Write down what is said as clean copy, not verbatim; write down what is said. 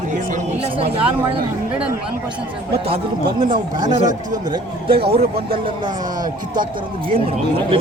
ಇಲ್ಲ ಸರ್, ಯಾರು ಮಾಡಿದ್ರೆ 101% ಸರ್. ಮತ್ತು ಅದನ್ನ ಬಂದು ನಾವು ಬ್ಯಾನರ್ ಹಾಕ್ತೀವಿ ಅಂದ್ರೆ ಖುದ್ದಾಗಿ ಅವರೇ ಬಂದಲ್ಲೆಲ್ಲ ಕಿತ್ತಾಕ್ತಾರೆ ಅಂದ್ರೆ ಏನು?